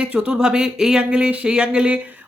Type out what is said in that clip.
চতুরভাবে এই অ্যাঙ্গেলে সেই অ্যাঙ্গেলে।